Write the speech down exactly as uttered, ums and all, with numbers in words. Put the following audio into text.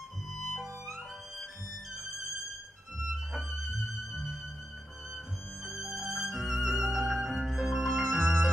(no speech)